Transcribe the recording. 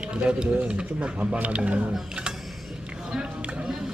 여자들은 좀만 반반하면은.